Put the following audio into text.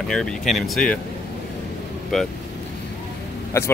Here, but you can't even see it. But that's what